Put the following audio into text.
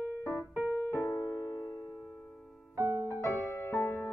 (no speech)